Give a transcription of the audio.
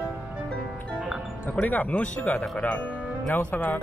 これが no sugar だから、なおさら。